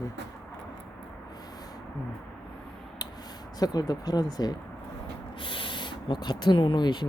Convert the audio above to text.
색깔도 파란색. 막 같은 오너이신.